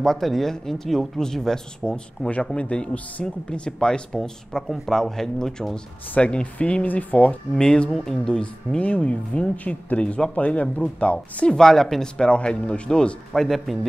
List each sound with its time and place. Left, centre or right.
0.0 s speech: centre
2.5 s speech: left
6.1 s speech: left
7.5 s speech: centre
11.5 s speech: centre
12.2 s speech: centre
13.3 s a man's voice: centre